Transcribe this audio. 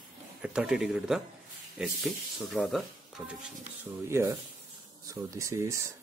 At 30 degree to the HP. So draw the projection. So here, so this is